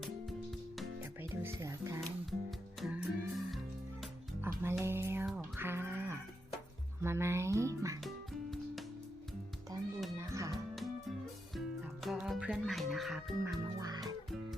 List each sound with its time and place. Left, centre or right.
0.8 s music: centre
2.8 s music: centre
8.0 s music: centre
10.2 s music: centre
12.0 s music: centre
13.7 s music: centre